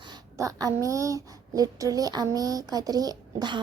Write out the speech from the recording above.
तर आम्ही लिटरली आम्ही काहीतरी 10.